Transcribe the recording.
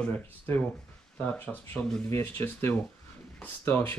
Jak i z tyłu. Tarcza z przodu 200, z tyłu 180.